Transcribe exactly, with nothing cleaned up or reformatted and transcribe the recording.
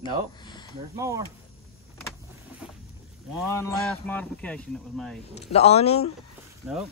Nope, there's more. One last modification that was made. The awning? Nope.